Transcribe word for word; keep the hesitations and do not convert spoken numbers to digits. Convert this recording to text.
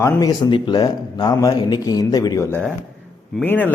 ஆன்மீக சந்திப்பில் நாம் இன்னைக்கு இந்த வீடியோவில் மீன.